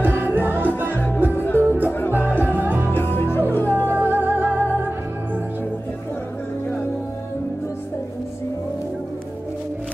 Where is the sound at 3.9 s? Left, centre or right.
Right.